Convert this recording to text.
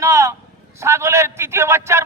ছাগলের তৃতীয় বাচ্চার।